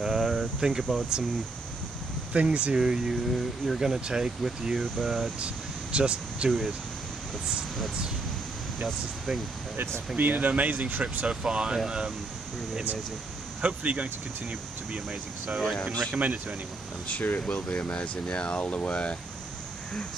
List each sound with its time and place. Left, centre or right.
0.0 s a sound: centre
0.6 s speech: centre
2.3 s speech: right
2.7 s speech: centre
3.3 s speech: centre
5.4 s speech: right
8.8 s speech: centre
10.1 s speech: right
11.2 s speech: right
13.6 s speech: right
15.6 s speech: centre
16.2 s speech: right
17.1 s speech: left
17.7 s speech: left